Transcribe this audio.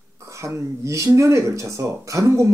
한 20년에 걸쳐서 가는 곳.